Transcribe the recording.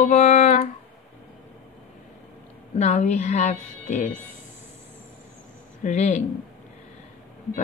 Over. Now we have this ring.